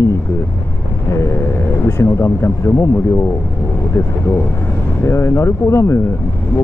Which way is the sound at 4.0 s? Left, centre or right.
Left.